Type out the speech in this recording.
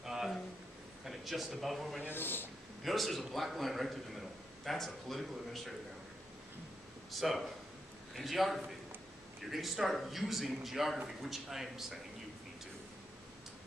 Kind of just above where my hand is. You notice there's a black line right through the middle. That's a political administrative boundary. So, in geography, if you're going to start using geography, which I am saying you need to,